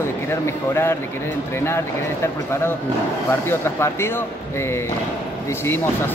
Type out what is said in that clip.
De querer mejorar, de querer entrenar, de querer estar preparado partido tras partido, decidimos hacer.